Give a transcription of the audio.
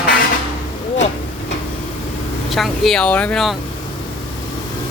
โอ้ ช่างเอวนะพี่น้อง